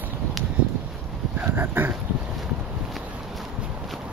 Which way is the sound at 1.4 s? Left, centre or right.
Right.